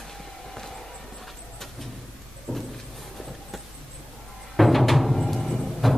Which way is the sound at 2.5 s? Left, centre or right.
Left.